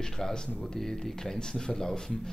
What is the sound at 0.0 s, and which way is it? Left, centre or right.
Speech, left.